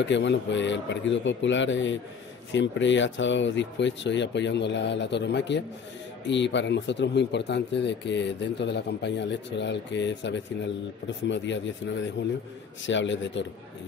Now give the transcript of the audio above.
Que bueno, pues el Partido Popular siempre ha estado dispuesto y apoyando la tauromaquia, y para nosotros es muy importante de que dentro de la campaña electoral que se avecina el próximo día 19 de junio se hable de toro.